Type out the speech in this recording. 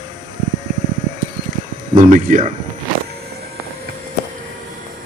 നിർമ്മിക്കുകയാണ്.